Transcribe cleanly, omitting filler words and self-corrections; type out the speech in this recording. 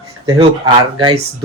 যাই হোক, আর গাইস।